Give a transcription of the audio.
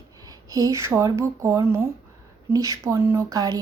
হে সর্বকর্ম নিষ্পন্নকারী।